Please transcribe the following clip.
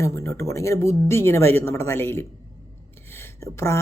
മുന്നോട്ട് പോകണം, ഇങ്ങനെ ബുദ്ധി ഇങ്ങനെ വരും നമ്മുടെ തലയിൽ.